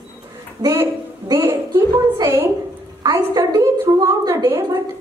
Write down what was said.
They keep on saying, I study throughout the day, but